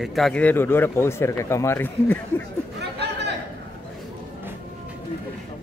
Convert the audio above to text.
Kaki dia dua-dua dapa user kaya kamaring.